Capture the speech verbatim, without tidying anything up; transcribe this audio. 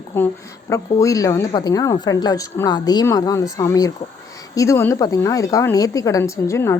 இருக்கும். அப்புறம் கோயிலில் வந்து பார்த்திங்கன்னா நம்ம ஃப்ரண்ட்டில் வச்சுருக்கோம்ல, அதே மாதிரி தான் அந்த சாமி இருக்கும். இது வந்து பார்த்திங்கன்னா இதுக்காக நேர்த்திக்கடன் செஞ்சு.